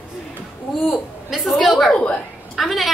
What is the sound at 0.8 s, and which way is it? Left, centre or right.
A woman's voice, centre.